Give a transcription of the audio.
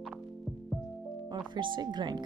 और फिर से ग्राइंड।